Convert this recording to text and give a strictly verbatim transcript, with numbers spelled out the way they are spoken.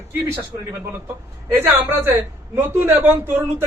কি বিশ্বাস করে নেবেন বলেন তো? এই যে আমরা যে নতুন এবং তরুণ।